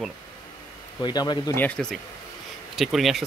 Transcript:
তো এটা আমরা কিন্তু নিয়ে আসতেছি, ঠিক করে নিয়ে আসতেছি।